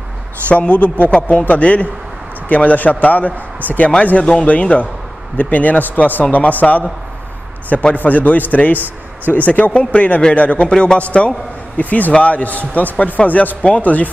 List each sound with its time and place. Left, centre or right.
0.5 s a man's voice: left
4.2 s speech: centre
4.7 s a man's voice: left
7.9 s a man's voice: left